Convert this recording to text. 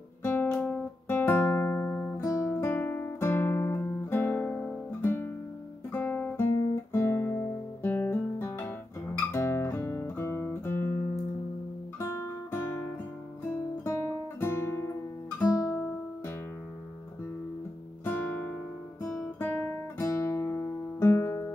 (no speech)